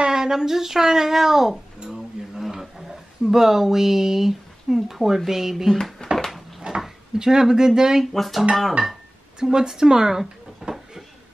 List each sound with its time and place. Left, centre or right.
0.0 s speech: centre
6.1 s a sound: centre
6.7 s a sound: right
7.2 s speech: centre
8.0 s speech: centre
9.4 s speech: centre